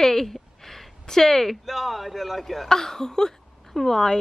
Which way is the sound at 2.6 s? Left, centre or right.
Centre.